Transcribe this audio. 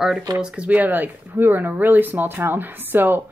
Articles because we were in a really small town, so.